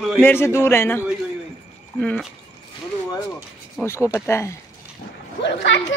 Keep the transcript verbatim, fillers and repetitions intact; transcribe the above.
मेरे से दूर है ना, उसको पता है।